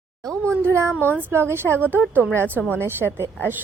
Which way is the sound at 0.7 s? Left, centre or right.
Right.